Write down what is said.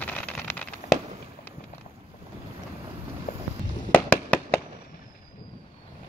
(no speech)